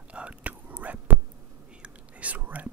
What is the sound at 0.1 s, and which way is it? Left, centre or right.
Whispering, centre.